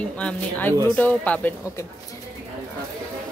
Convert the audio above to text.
মানে আই গ্লুটাও পাবেন। ওকে।